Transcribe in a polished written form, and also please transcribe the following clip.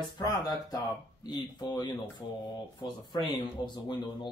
Product for, you know, for the frame of the window and all.